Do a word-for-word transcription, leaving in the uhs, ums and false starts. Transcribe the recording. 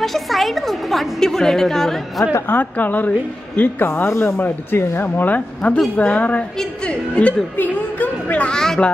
പക്ഷെ സൈഡ് നോക്കുമ്പോ അടിപൊളിയായിട്ട് കാറ്. ആ കളറ് ഈ കാറിൽ നമ്മൾ അടിച്ചു കഴിഞ്ഞാൽ മോളെ അത് വേറെ. ഇത് ഇത് പിങ്കും ബ്ലാക്ക്.